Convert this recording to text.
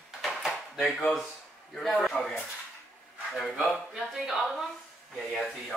There it goes. No. Okay. There we go. We have to eat all of them? Yeah, you have to eat.